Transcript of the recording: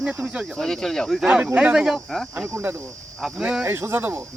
তুমি চলে যাও। চলে যাও। আমি কোনটা দেবো? হ্যাঁ? আমি কোনটা দেবো? আপনি এই সোজা দেবো।